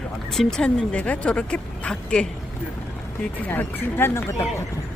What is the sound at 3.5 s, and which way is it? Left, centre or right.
Speech, left.